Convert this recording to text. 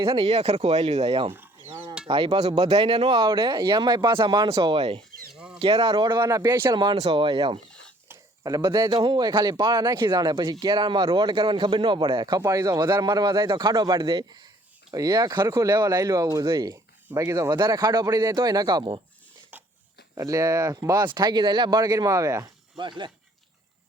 છે ને એ ખરખું હાલ્યું જાય એમ. હા, એ પાછું બધાયને ન આવડે, એમાંય પાછા માણસો હોય, કેરા રોડવાના સ્પેશિયલ માણસો હોય એમ. એટલે બધાય તો શું હોય, ખાલી પાળા નાખી જાણે, પછી કેરામાં રોડ કરવાની ખબર ન પડે. ખપાળી તો વધારે મારવા જાય તો ખાડો પાડી દે. એ ખરખું લેવલ હાલ્યું આવવું જોઈએ, બાકી તો વધારે ખાડો પડી જાય તોય નકામું. એટલે બસ થાકી જાય, એટલે બળગીરમાં આવે. બસ લે.